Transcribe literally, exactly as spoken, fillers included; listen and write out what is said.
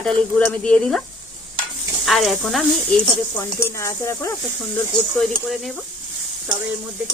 কাটালি গুড় আমি দিয়ে দিলাম। আর এখন আমি এইভাবে কন্টিনিউ নাড়াচাড়া করে একটা সুন্দর পুর তৈরি করে নেব। তবে এর মধ্যে।